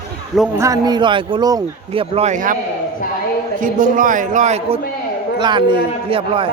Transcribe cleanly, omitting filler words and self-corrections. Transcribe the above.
โรงทานมี 100 กว่าโรงเรียบร้อยครับ คิดเบิ่ง 100 กว่าล้านนี่เรียบร้อย